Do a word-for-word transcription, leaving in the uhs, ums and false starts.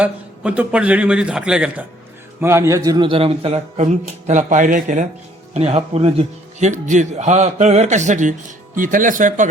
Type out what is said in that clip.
पण तो पडझडीमध्ये झाकला गेला. मग आम्ही ह्या जीर्णोद्धारामध्ये त्याला करून त्याला पायऱ्या केल्या आणि हा पूर्ण जे हे जे हा तळघर कशासाठी की इथल्या स्वयंपाक.